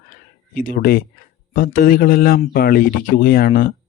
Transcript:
ഇതോടെ പദ്ധതികളെല്ലാം പാളിയിരിക്കുകയാണ്.